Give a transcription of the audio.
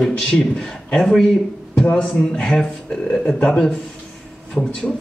Cheap. Every person have a double function.